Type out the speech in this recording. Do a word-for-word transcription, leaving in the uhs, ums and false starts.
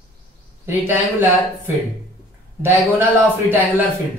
Rectangular field, diagonal of rectangular field.